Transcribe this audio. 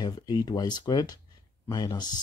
Have 8y squared minus